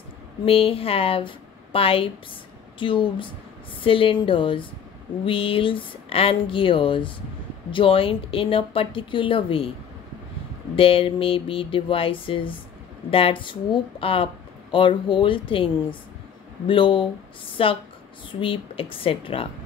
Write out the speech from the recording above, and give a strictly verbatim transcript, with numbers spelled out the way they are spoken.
may have pipes, tubes, cylinders, wheels and gears joined in a particular way. There may be devices that swoop up or hold things, blow, suck, sweep, et cetera.